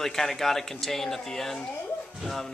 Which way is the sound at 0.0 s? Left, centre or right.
Centre.